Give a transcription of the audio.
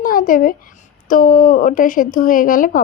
না দেবে। তো ওটা সেদ্ধ হয়ে গেলে।